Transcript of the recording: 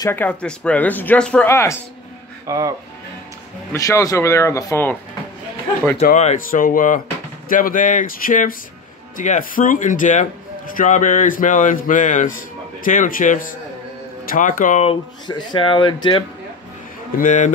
Check out this spread. This is just for us. Michelle's over there on the phone. But all right, so deviled eggs, chips. You got fruit and dip, strawberries, melons, bananas, potato chips, taco salad dip, and then.